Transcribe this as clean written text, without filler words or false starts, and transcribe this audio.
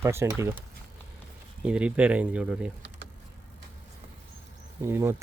Percent ఇగో ఇది repair అయింది చూడు. ఇది మొత్తం.